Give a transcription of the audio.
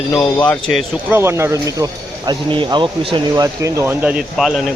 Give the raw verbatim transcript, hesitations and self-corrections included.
આજનો વાર છે શુક્રવારના રોજ. મિત્રો, આજની આવક વિશેની વાત કરીએ તો અંદાજિત પાલ અને